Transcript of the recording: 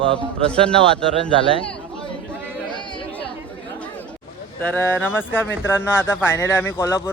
प्रसन्न वातावरण झालंय. तर नमस्कार मित्रांनो, आता फायनली आम्ही कोल्हापूर.